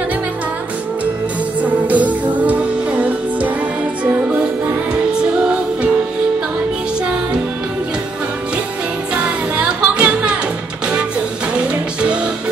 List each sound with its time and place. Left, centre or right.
1.6 s music: right
5.1 s music: centre
9.1 s music: centre
11.5 s music: centre